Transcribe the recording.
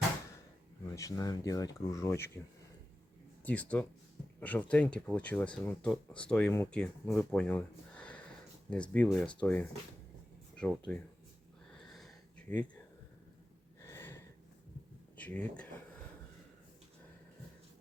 Начинаем делать кружочки. Тісто жовтеньке получилося, ну то з тої муки, ну ви поняли. Не з білої, а з тої жовтої. Чик. Чик.